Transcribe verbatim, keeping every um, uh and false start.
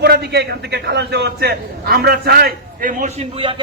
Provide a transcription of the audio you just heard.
অপরাধীকে এখান থেকে খালাস দেওয়া হচ্ছে। আমরা চাই এই মহসিন ভুইয়াকে।